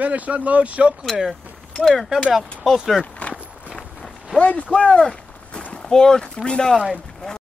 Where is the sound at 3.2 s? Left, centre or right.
Left.